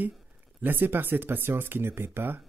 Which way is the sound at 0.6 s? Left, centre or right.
Right.